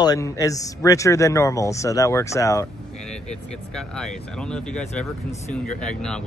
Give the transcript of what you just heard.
And is richer than normal, so that works out. And it's got ice. I don't know if you guys have ever consumed your eggnog.